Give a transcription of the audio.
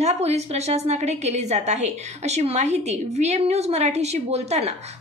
Police प्रशासनाकडे केली जात आहे, अशी माहिती VM news मराठीशी बोलताना.